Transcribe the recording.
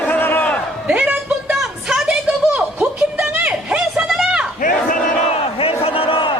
해산하라! 내란본당 4대 극우 국힘당을 해산하라! 해산하라! 해산하라!